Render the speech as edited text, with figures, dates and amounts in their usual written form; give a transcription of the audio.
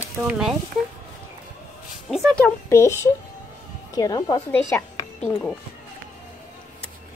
Capitão América. Isso aqui é um peixe que eu não posso deixar. Pingo.